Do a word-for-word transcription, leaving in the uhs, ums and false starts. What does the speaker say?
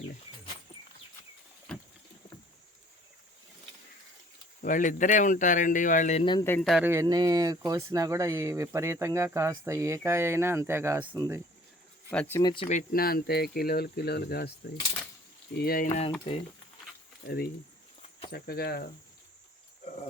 వాళ్ళిద్దరే ఉంటారండి. వాళ్ళు ఎన్ని తింటారు, ఎన్ని కోసినా కూడా ఈ విపరీతంగా కాస్తాయి. ఏ కాయ అయినా అంతే కాస్తుంది. పచ్చిమిర్చి పెట్టినా అంతే, కిలోలు కిలోలు కాస్తాయి. ఇవి అయినా అంతే. అది చక్కగా.